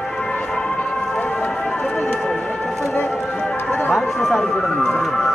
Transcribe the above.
Balakrishna sir కూడా.